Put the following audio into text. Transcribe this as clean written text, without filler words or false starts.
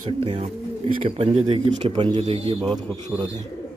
सकते हैं आप। इसके पंजे देखिए, इसके पंजे देखिए, बहुत खूबसूरत है।